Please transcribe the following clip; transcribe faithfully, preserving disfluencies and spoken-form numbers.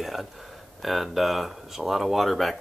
Had. And uh, there's a lot of water back.